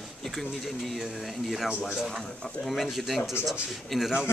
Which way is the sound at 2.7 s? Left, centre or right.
Centre.